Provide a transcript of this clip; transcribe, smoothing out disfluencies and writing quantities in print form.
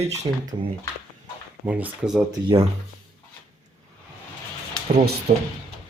Тому, можна сказати, я просто.